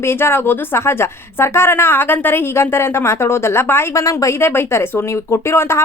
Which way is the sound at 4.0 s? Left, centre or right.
Left.